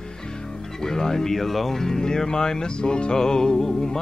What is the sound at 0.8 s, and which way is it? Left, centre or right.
Speech, centre.